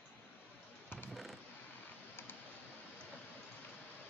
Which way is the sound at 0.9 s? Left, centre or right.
Left.